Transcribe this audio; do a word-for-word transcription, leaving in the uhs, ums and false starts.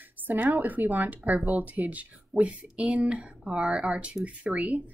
So now if we want our voltage within our R two three,